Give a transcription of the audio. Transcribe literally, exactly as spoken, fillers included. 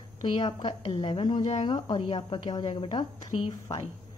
तो ये आपका इलेवन हो जाएगा और ये आपका क्या हो जाएगा बेटा, थ्री फाइव।